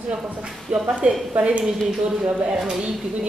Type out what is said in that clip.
Una cosa, io a parte il parere dei miei genitori che vabbè erano hippie, quindi.